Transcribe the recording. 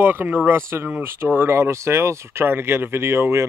Welcome to Rusted and Restored Auto Sales. We're trying to get a video in